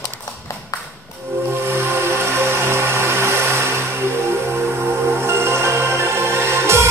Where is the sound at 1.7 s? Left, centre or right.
Right.